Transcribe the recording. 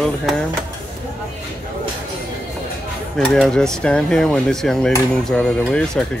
Grilled ham. Maybe I'll just stand here when this young lady moves out of the way so I can